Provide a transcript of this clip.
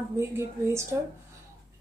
Get wasted.